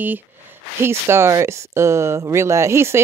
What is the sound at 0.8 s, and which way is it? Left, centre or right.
Speech, right.